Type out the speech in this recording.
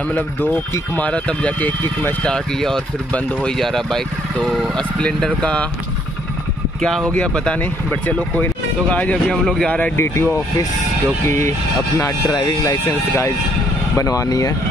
मतलब 2 किक मारा तब जाके एक किक में स्टार्ट लिया और फिर बंद हो ही जा रहा बाइक। तो स्प्लेंडर का क्या हो गया पता नहीं, बट चलो कोई नहीं। तो गाइस अभी हम लोग जा रहे हैं DTO office, क्योंकि अपना driving licence guys बनवानी है।